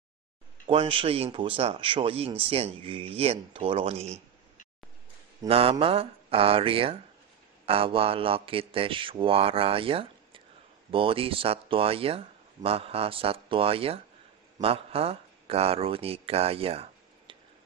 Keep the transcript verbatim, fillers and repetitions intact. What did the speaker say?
观世音菩萨说应现语言陀罗尼。 Nama Arya Avalokiteshvaraya Bodhisattvaya Mahasattvaya Mahakarunikaya。